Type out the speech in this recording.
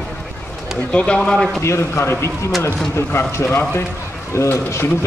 Întotdeauna recodier în care victimele sunt încarcerate și nu se